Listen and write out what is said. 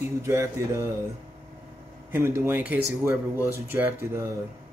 Who drafted him and Dwane Casey, whoever it was who drafted.